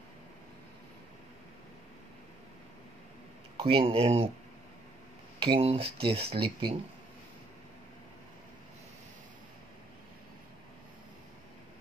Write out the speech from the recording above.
Queen and king still sleeping.